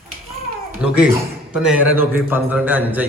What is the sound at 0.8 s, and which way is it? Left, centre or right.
A man's voice, centre.